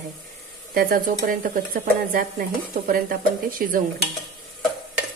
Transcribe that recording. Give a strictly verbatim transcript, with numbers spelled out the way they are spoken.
त्याचा जोपर्यंत कच्चपणा जात नाही तोपर्यंत आपण ते शिजवून घेऊ.